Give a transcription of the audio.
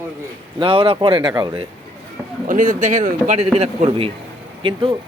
না, ওরা করে না কাউরে, ও নিজের দেশের বাড়ির কিনা করবি কিন্তু।